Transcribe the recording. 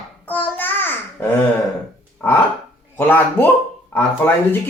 কলা। হ্যাঁ, আর কলা আঁকবো। আর কলা ইংরেজি কি?